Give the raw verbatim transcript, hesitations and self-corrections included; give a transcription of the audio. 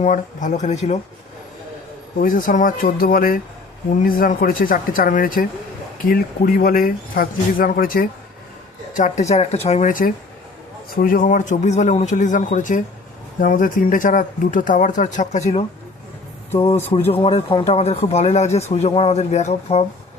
কুমার ভালো খেলেছিল। অভিষেক শর্মা চোদ্দো বলে উনিশ রান করেছে, চারটে চার মেরেছে। গিল কুড়ি বলে সাতত্রিশ রান করেছে, চারটে চার, একটা ছয় মেরেছে। সূর্যকুমার চব্বিশ বলে উনচল্লিশ রান করেছে, যার মধ্যে তিনটে চার আর দুটো তাবার চার ছক্কা ছিল। তো সূর্যকুমারের ফর্মটা আমাদের খুব ভালোই লাগছে। সূর্যকুমার আমাদের ব্যাকআপ ফর্ম।